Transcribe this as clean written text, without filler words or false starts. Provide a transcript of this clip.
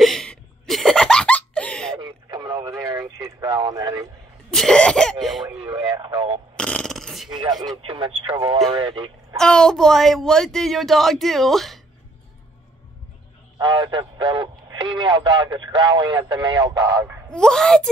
Yeah, he's coming over there and she's growling at him. Stay away, you asshole. You got me in too much trouble already. Oh boy, what did your dog do? The female dog is growling at the male dog. What?